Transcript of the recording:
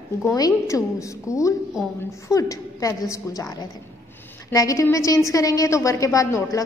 going to school on foot, पैदल school जा रहे थे। नेगेटिव में चेंज करेंगे तो वर के बाद नॉट.